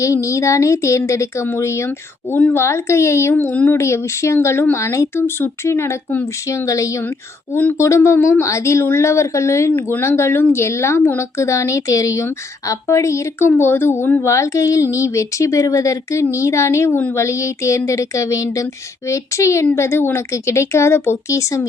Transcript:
நீதானே தேர்ந்தெடுக்க முடியும். உன் வாழ்க்கையையும் உன்னுடைய விஷயங்களும் அனைத்தும் சுற்றி நடக்கும் விஷயங்களையும் உன் குடும்பமும் அதில் உள்ளவர்களின் குணங்களும் எல்லாம் உனக்குதானே தெரியும். அப்படி இருக்கும்போது உன் வாழ்க்கையில் நீ வெற்றி பெறுவதற்கு நீதானே உன் வழியை தேர்ந்தெடுக்க வேண்டும். வெற்றி என்பது உனக்கு கிடைக்காத பொக்கிஷம்.